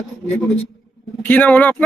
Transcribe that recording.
ইয়ে করেছি। কি নাম হলো আপনার?